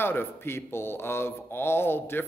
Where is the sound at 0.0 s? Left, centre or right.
Left.